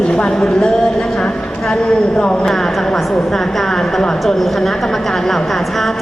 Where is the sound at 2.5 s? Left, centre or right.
Centre.